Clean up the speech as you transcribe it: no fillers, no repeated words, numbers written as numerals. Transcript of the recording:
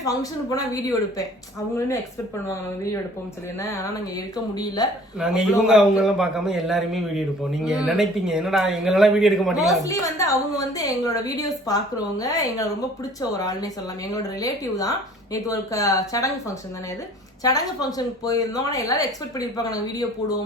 Function போனால் video எடுப்பேன். அவங்களுமே எக்ஸ்பெக்ட் பண்ணுவாங்க நம்ம வீடியோ எடுப்போம்னு சொல்லி. என்ன, ஆனால் நாங்கள் எடுக்க முடியல. நாங்க இவங்க அவங்க எல்லாம் பார்க்காம எல்லாருமே வீடியோ எடுப்போம். நீங்க நினைப்பீங்க என்னடா எங்களெல்லாம் வீடியோ எடுக்க மாட்டீங்களா? மோஸ்ட்லி வந்து அவங்க வந்து எங்களோட வீடியோஸ் பாக்குறவங்க, எங்களை ரொம்ப பிடிச்ச ஒரு ஆள்னே சொல்லலாம். எங்களோட ரிலேட்டிவ் தான். நேற்று ஒரு சடங்கு ஃபங்க்ஷன் தானே இது, சடங்கு ஃபங்க்ஷனுக்கு போயிருந்தோம். ஆனால் எல்லாரும் எக்ஸ்பெக்ட் பண்ணியிருப்பாங்க நாங்கள் வீடியோ போடுவோம்.